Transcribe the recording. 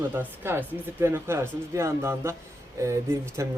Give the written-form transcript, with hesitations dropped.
Sıkarsınız, iplerine koyarsınız. Bir yandan da bir vitamin.